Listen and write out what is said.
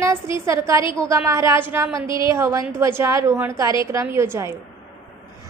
શ્રી સરકારી ગોગા મહારાજના મંદિરે હવન ધ્વજારોહણ કાર્યક્રમ યોજાયો.